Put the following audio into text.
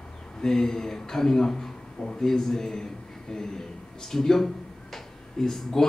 The coming up of this studio is going.